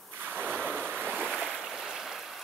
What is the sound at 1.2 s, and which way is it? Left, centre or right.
Boat, centre.